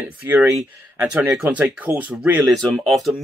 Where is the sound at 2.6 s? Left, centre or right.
Centre.